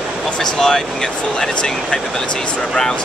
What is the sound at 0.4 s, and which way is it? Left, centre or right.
Speech, centre.